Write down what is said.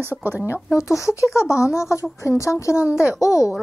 했었거든요. 이것도 후기가 많아가지고 괜찮긴 한데 오!